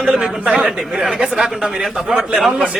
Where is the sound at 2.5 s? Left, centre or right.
Centre.